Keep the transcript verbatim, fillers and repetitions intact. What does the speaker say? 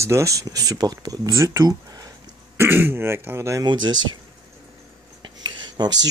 S DOS ne supporte pas du tout le lecteur d'un mot disque. Donc si